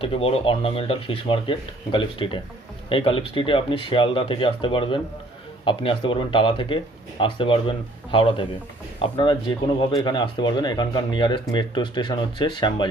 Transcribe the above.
থেকে বড় ornamental fish market Galiff স্ট্রিটে। এই গালিফ স্ট্রিটে আপনি শিয়ালদা থেকে আসতে পারবেন, আপনি আসতে পারবেন টালা থেকে, আসতে পারবেন হাওড়া থেকে। আপনারা যে কোনোভাবে এখানে আসতে পারবেন। এখানকার nearest metro station হচ্ছে শ্যামবাজার।